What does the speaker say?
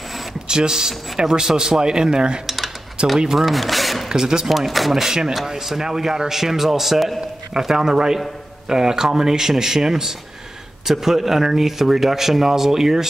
Just ever so slight in there to leave room, because at this point I'm going to shim it. All right, so now we got our shims all set. I found the right combination of shims to put underneath the reduction nozzle ears.